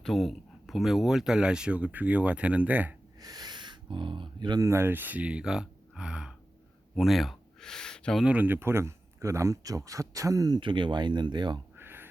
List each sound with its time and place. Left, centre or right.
0.0 s speech: centre; by 2.9 s right
3.2 s speech: right
4.6 s speech: right; by 8.2 s centre
8.2 s speech: centre; by 10.6 s right
10.6 s speech: right
11.8 s a sound: right